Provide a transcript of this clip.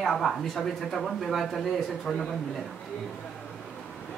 अब हामी सबै क्षेत्र पनि बेवारितले यसरी छोड्न पनि मिलेन।